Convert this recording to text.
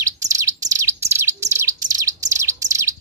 (no speech)